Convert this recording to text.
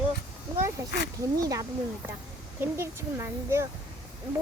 이건 사실 개미 나무입니다. 개미들이 지금 많은데요.